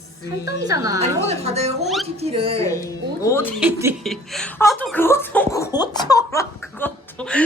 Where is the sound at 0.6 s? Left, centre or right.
Centre.